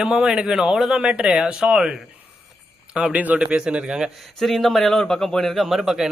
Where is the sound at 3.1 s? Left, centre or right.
Right.